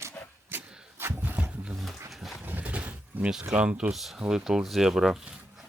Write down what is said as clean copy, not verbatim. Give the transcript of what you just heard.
Міскантус Little Zebra.